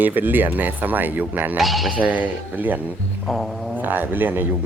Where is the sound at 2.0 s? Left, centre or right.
Right.